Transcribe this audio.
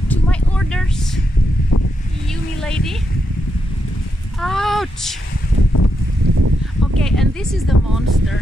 To my orders, you me lady. Ouch! Okay, and this is the monster.